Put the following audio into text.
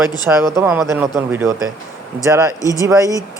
সবাইকে স্বাগতম আমাদের নতুন ভিডিওতে। যারা ইজি বাইক।